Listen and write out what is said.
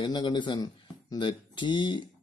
என்ன கண்டிஷன்? இந்த டி.